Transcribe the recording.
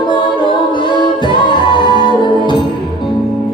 On over, Valerie.